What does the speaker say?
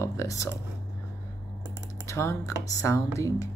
Vessel. Tongue sounding.